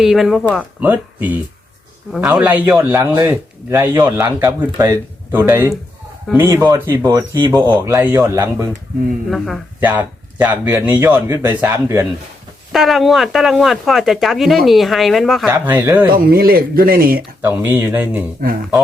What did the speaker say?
ปีแมันบ่พ่อ เมดปี เอาไล่ย้อนหลังเลยไล่ย้อนหลังกลับขึ้นไปตัวใดมีบอที่โบที่บออกไล่ย้อนหลังเบึง นะคะ จากเดือนนี้ย้อนขึ้นไป3 เดือน แต่ละงวดแต่ละงวดพ่อจะจับอยู่ในนี่ให้แม่นบ่ค่ะ จับให้เลย ต้องมีเลขอยู่ในนี้ ต้องมีอยู่ในนี่ อ่า